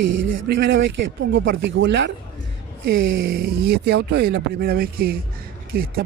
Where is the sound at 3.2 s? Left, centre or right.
Right.